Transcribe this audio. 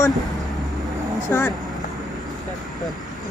น หมูช็อต